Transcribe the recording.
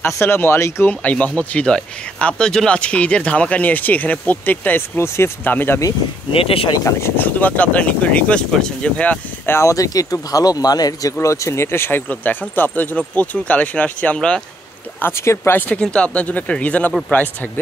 আসসালামু আলাইকুম, আমি মোহাম্মদ হৃদয়। আপনার জন্য আজকে ঈদের ধামাকা নিয়ে এসেছি। এখানে প্রত্যেকটা এক্সক্লুসিভ দামি দামি নেটের শাড়ি কালেকশন। শুধুমাত্র আপনারা রিকোয়েস্ট করেছেন যে ভাইয়া আমাদেরকে একটু ভালো মানের যেগুলো হচ্ছে নেটের শাড়িগুলো দেখান, তো আপনাদের জন্য প্রচুর কালেকশন আসছি আমরা। তো আজকের প্রাইসটা কিন্তু আপনার জন্য একটা রিজনেবল প্রাইস থাকবে।